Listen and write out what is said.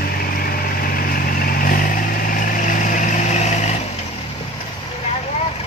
(no speech)